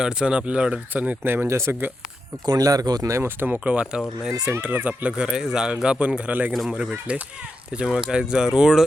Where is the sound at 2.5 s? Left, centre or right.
Right.